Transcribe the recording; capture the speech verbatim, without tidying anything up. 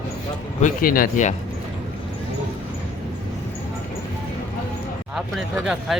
ભૂખી ના થયા. આપણે થગા ખાઈ.